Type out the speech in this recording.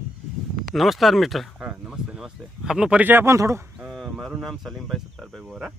નમસ્કાર મિત્ર. હા, નમસ્તે નમસ્તે. આપનો પરિચય આપો ને થોડો. મારું નામ સલીમભાઈ સત્તારભાઈ વોરા.